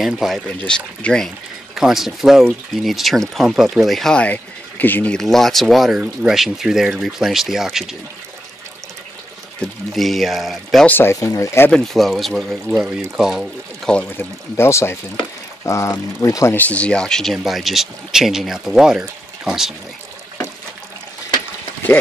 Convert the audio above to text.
Pipe and just drain. Constant flow, you need to turn the pump up really high because you need lots of water rushing through there to replenish the oxygen. The bell siphon, or ebb and flow is what you call it with a bell siphon, replenishes the oxygen by just changing out the water constantly. Okay.